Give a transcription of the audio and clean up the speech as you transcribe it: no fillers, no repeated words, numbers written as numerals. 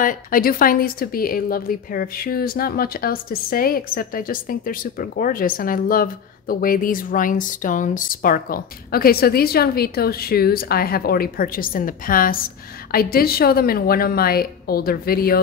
I do find these to be a lovely pair of shoes. Not much else to say, except I just think they're super gorgeous and I love the way these rhinestones sparkle. Okay, so these Gianvito shoes I have already purchased in the past. I did show them in one of my older videos.